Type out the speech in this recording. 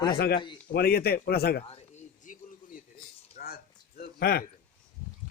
पुन्हा सांगा, तुम्हाला येते, पुन्हा सांगा. अरे, जी कोणी कोणी येते रे राज. हां.